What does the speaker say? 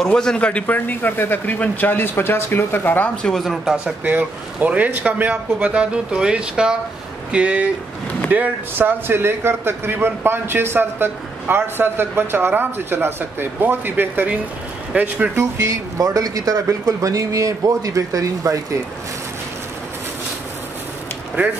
और वज़न का डिपेंड नहीं करते, तकरीबन 40-50 किलो तक आराम से वज़न उठा सकते हैं। और एज का मैं आपको बता दूं तो एज का कि 1.5 साल से लेकर तकरीबन 5-6 साल तक, 8 साल तक बच्चा आराम से चला सकते हैं। बहुत ही बेहतरीन HP2 की मॉडल की तरह बिल्कुल बनी हुई है, बहुत ही बेहतरीन बाइक है। रेट।